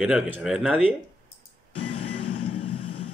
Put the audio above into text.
Que no hay que saber nadie.